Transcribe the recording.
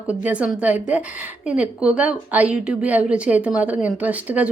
ఉద్దేశంతో అయితే నేను ఎక్కువగా ఆ యూట్యూబ్ అభిరుచి అయితే మాత్రం ఇంట్రెస్ట్గా.